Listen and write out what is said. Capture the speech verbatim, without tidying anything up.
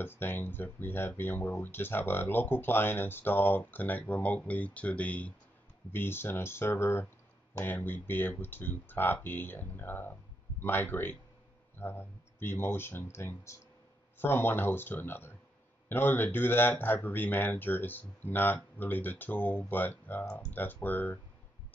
Of things, if we have VMware, we just have a local client installed, connect remotely to the vCenter server, and we'd be able to copy and uh, migrate uh, vMotion things from one host to another. In order to do that, Hyper-V Manager is not really the tool, but uh, that's where